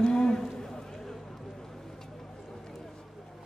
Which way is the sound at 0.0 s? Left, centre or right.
Left.